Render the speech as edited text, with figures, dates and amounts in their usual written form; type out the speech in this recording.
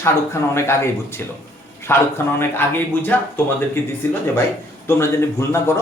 শাহরুখ খান অনেক আগেই বুঝছিল, শাহরুখ খান অনেক আগেই বুঝা তোমাদেরকে দিছিল যে ভাই তোমরা যদি ভুল না করো।